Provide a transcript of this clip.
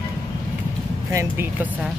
Friend dito sa